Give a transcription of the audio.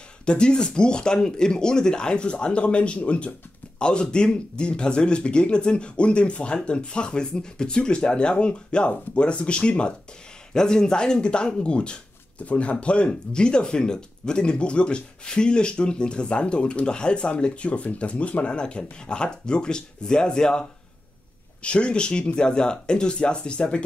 Der dieses Buch dann eben ohne den Einfluss anderer Menschen und außerdem die ihm persönlich begegnet sind und dem vorhandenen Fachwissen bezüglich der Ernährung, ja, wo er das so geschrieben hat. Wer sich in seinem Gedankengut von Herrn Pollen wiederfindet, wird in dem Buch wirklich viele Stunden interessante und unterhaltsame Lektüre finden, das muss man anerkennen. Er hat wirklich sehr, sehr schön geschrieben, sehr, sehr enthusiastisch, sehr begeistert.